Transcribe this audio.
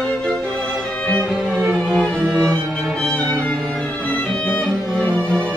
(no speech)